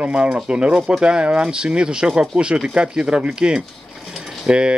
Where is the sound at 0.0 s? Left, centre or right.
Right.